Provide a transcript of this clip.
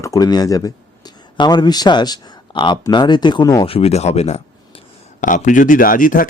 করে নেওয়া যাবে। আমার বিশ্বাস আপনার এতে কোনো অসুবিধে হবে না। আপনি যদি রাজি থাকেন।